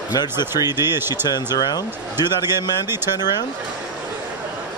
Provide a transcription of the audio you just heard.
Notice the 3D as she turns around. Do that again, Mandy. Turn around.